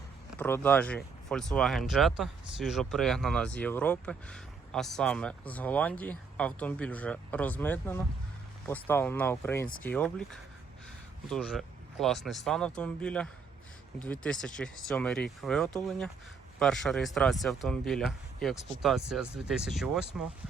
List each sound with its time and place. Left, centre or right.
0.3 s speech: centre